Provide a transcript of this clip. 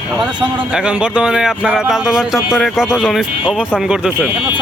আমাদের সংগঠন এখন বর্তমানে আপনারা তালতলা চত্বরে কতজন অবস্থান করতেছেন?